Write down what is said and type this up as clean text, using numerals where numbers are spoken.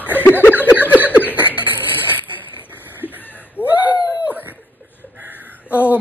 Oh.